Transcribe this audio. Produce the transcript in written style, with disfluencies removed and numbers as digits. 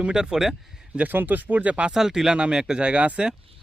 Kilometre পরে যে সন্তোষপুর যে পাঁচাল টিলা নামে একটা জায়গা আছে।